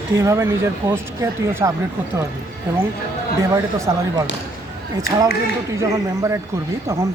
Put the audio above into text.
তুই এভাবে নিজের পোস্টকে তুই হচ্ছে আপগ্রেড করতে পারবি এবং day by day তোর স্যালারি বাড়বে। এছাড়াও কিন্তু তুই যখন মেম্বার অ্যাড করবি, তখন।